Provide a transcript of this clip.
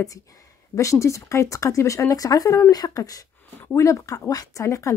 باش انت تبقاي تقاتلي باش انك تعرفي راه ما من حقكش. ولا بقى واحد التعليق.